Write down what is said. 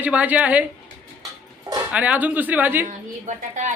भाजी आहे आणि अजून दुसरी भाजी. ही बटाटा.